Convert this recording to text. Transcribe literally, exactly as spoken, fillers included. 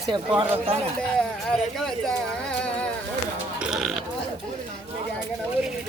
போடுறதானே.